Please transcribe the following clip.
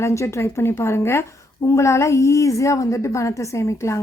சேலஞ்சை ட்ரை பண்ணி பாருங்கள். உங்களால் ஈஸியாக வந்துட்டு பணத்தை சேமிக்கலாங்க.